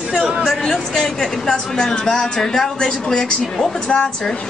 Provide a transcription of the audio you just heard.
Veel naar de lucht kijken in plaats van naar het water. Daarom deze projectie op het water.